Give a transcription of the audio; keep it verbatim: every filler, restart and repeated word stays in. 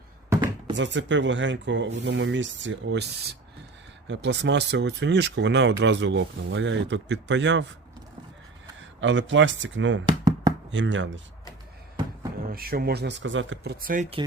Зацепив легенько в одному місці ось пластмасову цю ніжку, вона одразу лопнула. Я її тут підпаяв, але пластик, ну, гімняний. Що можна сказати про цей кейс?